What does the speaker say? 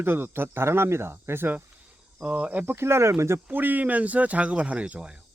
도 달아납니다. 그래서 에프킬라를 먼저 뿌리면서 작업을 하는 게 좋아요.